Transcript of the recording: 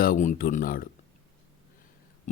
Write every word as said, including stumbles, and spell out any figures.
ఉంటున్నాడు.